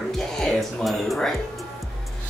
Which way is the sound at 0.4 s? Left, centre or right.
Centre.